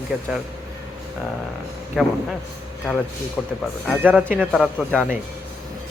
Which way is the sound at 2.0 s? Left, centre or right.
Centre.